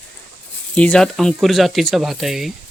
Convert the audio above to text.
ही जात अंकुर जातीचा भात आहे.